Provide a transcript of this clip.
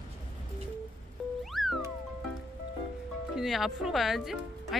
비누야 앞으로 가야지.